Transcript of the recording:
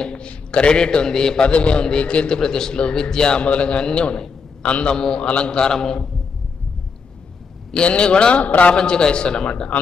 Credit ఉంది, పదవి ఉంది, కీర్తి ప్రతిష్టలు, విద్య మొదలైన అన్నీ ఉన్నాయి. అందము, అలంకారము, ఇవన్నీ కూడా ప్రాపంచిక ఐశ్వర్యం అన్నమాట.